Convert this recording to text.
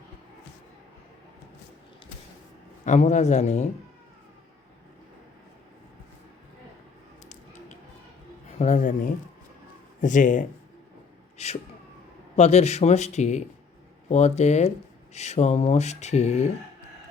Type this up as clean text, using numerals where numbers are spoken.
আমরা জানি যে পদের সমষ্টি।